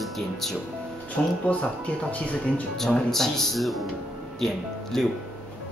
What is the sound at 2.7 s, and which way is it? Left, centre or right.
Speech, centre.